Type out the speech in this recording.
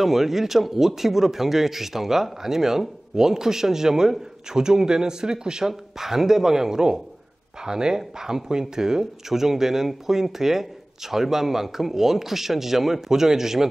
점을 1.5팁으로 변경해 주시던가 아니면 원쿠션 지점을 조종되는 3쿠션 반대 방향으로 반의 반 포인트, 조종되는 포인트의 절반만큼 원쿠션 지점을 보정해 주시면.